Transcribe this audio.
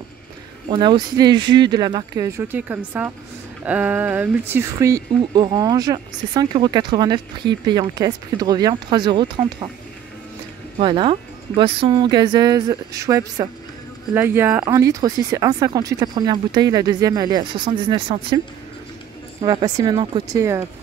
On a aussi les jus de la marque Jockey comme ça, multifruits ou orange. C'est 5,89 € prix payé en caisse, prix de revient 3,33 €. Voilà. Boisson gazeuse Schweppes. Là, il y a 1 litre aussi, c'est 1,58 la première bouteille. La deuxième, elle est à 79 centimes. On va passer maintenant côté